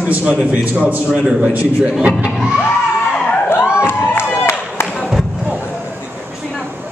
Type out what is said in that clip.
This one with me. It's called Surrender by Cheap Trick.